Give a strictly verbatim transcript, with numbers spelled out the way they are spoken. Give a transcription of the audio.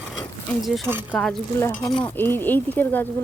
এই যে সব গাছগুলো এখনও এই এই দিকের গাছগুলো।